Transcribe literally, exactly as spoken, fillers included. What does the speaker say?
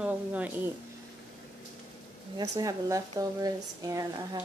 What we're gonna eat. I guess we have the leftovers, and I have.